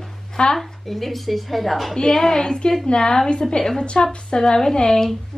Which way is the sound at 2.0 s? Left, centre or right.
Centre.